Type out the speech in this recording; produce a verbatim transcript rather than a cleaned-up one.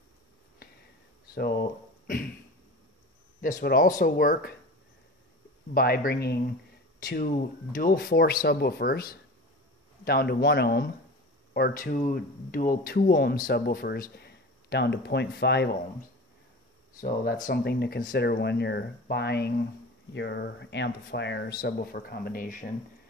So this would also work by bringing two dual four subwoofers down to one ohm, or two dual two ohm subwoofers down to point five ohms. So that's something to consider when you're buying your amplifier subwoofer combination.